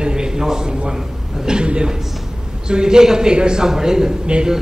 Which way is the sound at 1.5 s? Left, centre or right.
Right.